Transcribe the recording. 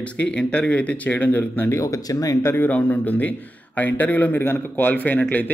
Interview అయితే చేయడం జరుగుతుందండి. ఒక చిన్న ఇంటర్వ్యూ రౌండ్ ఉంటుంది. ఆ ఇంటర్వ్యూలో మీరు కనుక క్వాలిఫై అయినట్లయితే.